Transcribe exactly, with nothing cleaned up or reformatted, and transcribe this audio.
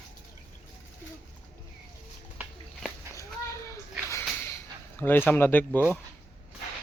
Guys, আমরা দেখবো।